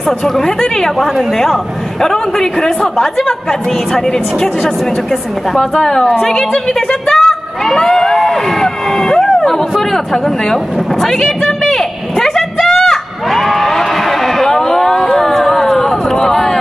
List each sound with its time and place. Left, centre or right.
0.2 s a man's voice: centre
5.5 s a man's voice: centre
11.4 s a sound: centre